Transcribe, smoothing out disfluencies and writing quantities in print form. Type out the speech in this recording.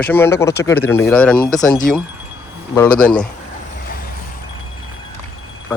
വേണ്ട കുറച്ചൊക്കെ എടുത്തിട്ടുണ്ട്. ഇതിനകത്ത് രണ്ട് സഞ്ചിയും വെള്ളം തന്നെ.